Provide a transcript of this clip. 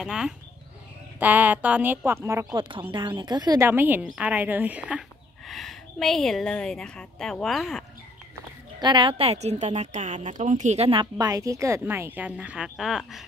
นะ แต่ตอนนี้กวักมรกตของดาวเนี่ยก็คือดาวไม่เห็นอะไรเลย ไม่เห็นเลยนะคะ แต่ว่า ก็แล้วแต่จินตนาการนะก็บางทีก็นับใบที่เกิดใหม่กันนะคะ ก็